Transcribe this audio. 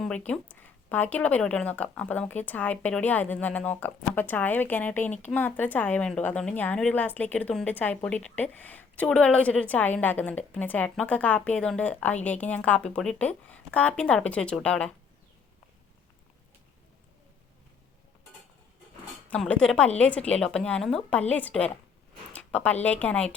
മ്പോഴേക്കും ബാക്കിയുള്ള പരിപാടികൾ നോക്കാം. അപ്പോൾ നമുക്ക് ചായ പരിപാടി ആദ്യം തന്നെ നോക്കാം. അപ്പോൾ ചായ വെക്കാനായിട്ട് എനിക്ക് മാത്രമേ ചായ വേണ്ടൂ. അതുകൊണ്ട് ഞാനൊരു ഗ്ലാസ്സിലേക്ക് ഒരു തുണ്ട് ചായപ്പൊടി ഇട്ടിട്ട് ചൂടുവെള്ളം ഒഴിച്ചിട്ടൊരു ചായ ഉണ്ടാക്കുന്നുണ്ട്. പിന്നെ ചേട്ടനൊക്കെ കാപ്പി ആയതുകൊണ്ട് അതിലേക്ക് ഞാൻ കാപ്പിപ്പൊടി ഇട്ട് കാപ്പിയും തിളപ്പിച്ച് വെച്ചു കേട്ടോ. അവിടെ നമ്മളിതുവരെ പല്ല് വെച്ചിട്ടില്ലല്ലോ, അപ്പം ഞാനൊന്ന് പല്ല് വെച്ചിട്ട് വരാം. അപ്പോൾ പല്ലേക്കാനായിട്ട്.